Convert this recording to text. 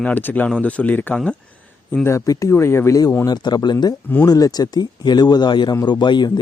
அடிச்சுக்கலான்னு வந்து சொல்லியிருக்காங்க. இந்த பெட்டியுடைய விலை ஓனர் தரப்புலேருந்து 3,70,000 ரூபாய் வந்து.